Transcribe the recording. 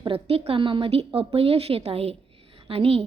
प्रत्येक कामामध्ये अपयश येत आहे आणि.